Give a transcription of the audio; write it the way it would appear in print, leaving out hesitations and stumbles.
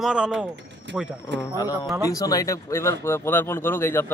আমার আলো বইটা। 300 নাইটে এবার পদার্পণ করুক এই যাত্রা।